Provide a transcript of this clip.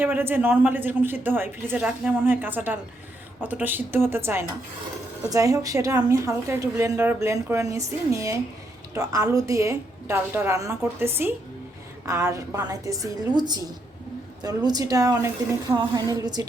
এবারে যে নর্মালি যেরকম সিদ্ধ হয়, ফ্রিজে রাখলে মনে হয় কাঁচা ডাল অতটা সিদ্ধ হতে চায় না। তো যাই হোক, সেটা আমি হালকা একটু ব্লেন্ডার ব্লেন্ড করে নিয়েছি, নিয়ে একটু আলু দিয়ে ডালটা রান্না করতেছি আর বানাইতেছি লুচি। তো লুচিটা অনেক দিনই খাওয়া হয়নি, লুচিটা।